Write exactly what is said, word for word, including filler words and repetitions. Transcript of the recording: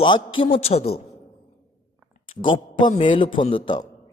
వాక్యము చదువు, గొప్ప మేలు పొందుతావు.